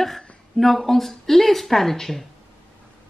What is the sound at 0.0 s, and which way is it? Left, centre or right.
A woman's voice, centre.